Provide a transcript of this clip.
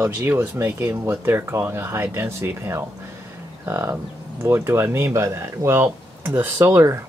LG was making what they're calling a high density panel. What do I mean by that? Well, the solar